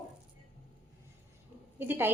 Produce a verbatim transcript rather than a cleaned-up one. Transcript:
ఇది టైట్.